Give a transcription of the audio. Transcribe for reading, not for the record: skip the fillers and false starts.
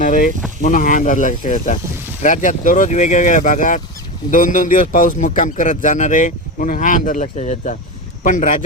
आहे, म्हणून हा अंदाज लक्षात घ्यायचा. राज्यात दररोज वेगवेगळ्या भागात 2-2 दिवस पाऊस मुक्काम करत जाणार आहे, म्हणून हा अंदाज लक्षात घ्यायचा. पण राज्यात.